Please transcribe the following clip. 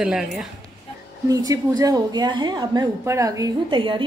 चला गया। नीचे पूजा हो गया है, अब मैं ऊपर आ गई हूँ तैयारी।